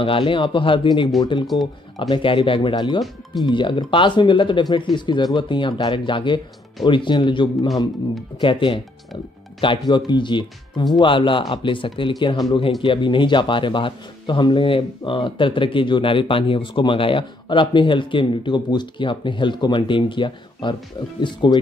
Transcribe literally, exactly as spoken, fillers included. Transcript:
मंगा लें। आप हर दिन एक बोतल को अपने कैरी बैग में डालिए और पी लीजिए। अगर पास में मिल रहा है तो डेफिनेटली इसकी ज़रूरत नहीं है, आप डायरेक्ट जाके ओरिजिनल जो हम कहते हैं काटिए और पीजिए, वो वाला आप ले सकते हैं। लेकिन हम लोग हैं कि अभी नहीं जा पा रहे बाहर, तो हमने तरह तरह के जो नारियल पानी है उसको मंगाया और अपने हेल्थ के इम्यूनिटी को बूस्ट किया, अपने हेल्थ को मेंटेन किया और इस कोविड।